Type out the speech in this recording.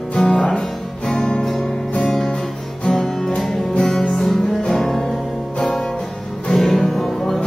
เพียงเพราะความ